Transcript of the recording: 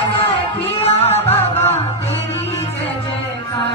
किया बाबा तेरी जय जयकार।